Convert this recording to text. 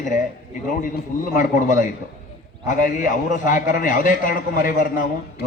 ಈ ಗ್ರೌಂಡ್ ಇದನ್ನ ಫುಲ್ ಮಾಡ್ಕೊಡ್ಬೋದಾಗಿತ್ತು. ಹಾಗಾಗಿ ಅವರ ಸಹಕಾರನ ಯಾವುದೇ ಕಾರಣಕ್ಕೂ ಮರಿಬಾರ್ದು ನಾವು.